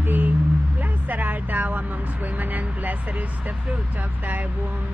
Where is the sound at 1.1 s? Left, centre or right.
Right.